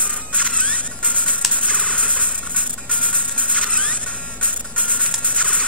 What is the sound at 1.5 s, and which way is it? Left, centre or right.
Music, right.